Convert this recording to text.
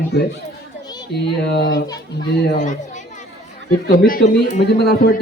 म्हणतोय की म्हणजे एक कमीत कमी, म्हणजे मला असं वाटतं.